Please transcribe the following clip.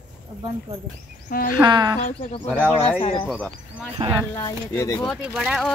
अब बंद कर दो। हाँ, ये फालसे का पौधा बड़ा भरा हुआ है ये सारा। पौधा। माशाअल्लाह, ये तो बहुत ही बड़ा है।